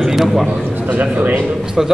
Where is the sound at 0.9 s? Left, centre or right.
Right.